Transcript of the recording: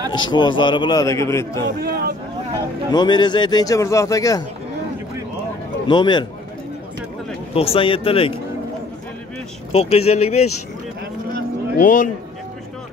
Ishqibozlari biladi gibridni. Nomeringizni aytingchi, Mirzohid aka. Nomer 97lik 955 10.